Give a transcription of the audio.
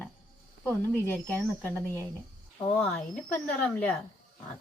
ഇപ്പൊ ഒന്നും വിചാരിക്കാനും നിക്കണ്ട നീ അതിന്. ഓ, അതിനിപ്പോ എന്താ റംല?